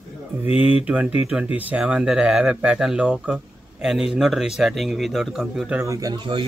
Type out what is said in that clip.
V2027 that have a pattern lock and is not resetting without computer. We can show you.